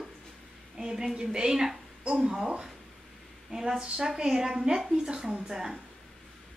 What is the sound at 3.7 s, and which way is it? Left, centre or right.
Speech, right.